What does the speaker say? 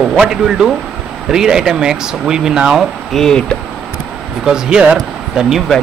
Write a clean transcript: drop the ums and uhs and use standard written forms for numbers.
What it will do, read item x will be now 8, because here the new value.